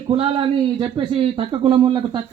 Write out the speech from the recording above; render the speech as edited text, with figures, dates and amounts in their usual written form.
కులాలని చెప్పేసి తక్కువ కులములకు తక్కువ.